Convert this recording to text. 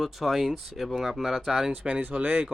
6 inch এবং আপনারা 4 inch প্যানিস হলে এই।